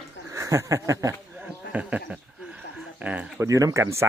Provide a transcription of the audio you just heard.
คนอยู่น้ำกัน